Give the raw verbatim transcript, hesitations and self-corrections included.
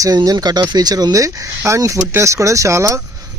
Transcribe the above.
Engine cut off feature ఉంది. And foot rest కూడా చాలా.